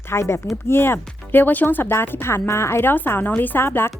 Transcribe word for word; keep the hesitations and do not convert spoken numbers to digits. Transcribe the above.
ไทยแบบเงียบๆ เรียกว่าช่วงสัปดาห์ที่ผ่านมาไอดอลสาวน้องลิซ่าแบล็ค